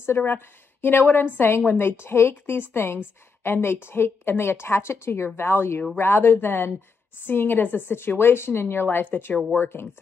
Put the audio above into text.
Sit around. You know what I'm saying? When they take these things and they attach it to your value rather than seeing it as a situation in your life that you're working through.